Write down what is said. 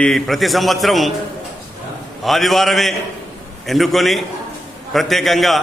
ప్రతి సంవత్సరం ఆదివారమే ఎన్నుకొని ప్రత్యేకంగా.